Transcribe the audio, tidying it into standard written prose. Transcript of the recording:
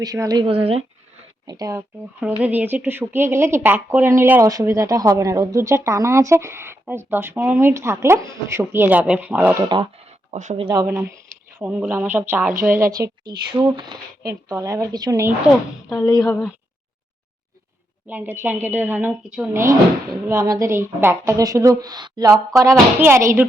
বেশি ভালোই বোঝা যায়। এটা একটু রোদে দিয়েছি, একটু শুকিয়ে গেলে কি প্যাক করে নিলে আর অসুবিধাটা হবে না। রোদ্দুর যা টানা আছে, 10-15 মিনিট থাকলে শুকিয়ে যাবে, আর অতটা অসুবিধা হবে না। ফোনগুলো আমার সব চার্জ হয়ে গেছে, টিস্যু এর তলায় আবার কিছু নেই তো, তাহলেই হবে। ব্ল্যাঙ্কেট ফ্ল্যাঙ্কেট এখানেও কিছু নেই। এগুলো আমাদের এই ব্যাগটাকে শুধু লক করা বাকি, আর এই দুটো।